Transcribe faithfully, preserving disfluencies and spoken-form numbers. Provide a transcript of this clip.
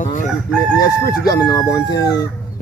Meyɛ spirit bi a menam abɔnten.